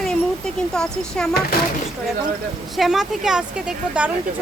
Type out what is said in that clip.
এই মুহূর্তে কিন্তু আছি শ্যামা ক্লথ স্টোর এবং শ্যামা থেকে আজকে দেখবো দারুণ কিছু।